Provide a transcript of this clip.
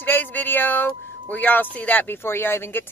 Today's video, where y'all see that before y'all even get to